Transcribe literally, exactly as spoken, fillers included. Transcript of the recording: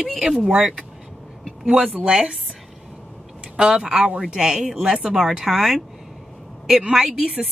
Maybe if work was less of our day, less of our time, it might be